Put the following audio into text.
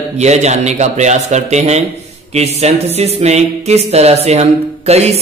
यह जानने का प्रयास करते हैं कि सिंथेसिस में किस तरह से हम कई